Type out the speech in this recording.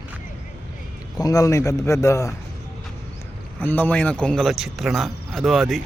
కొంగల్ని పెద్ద పెద్ద అందమైన కొంగల చిత్రణ అదో అది.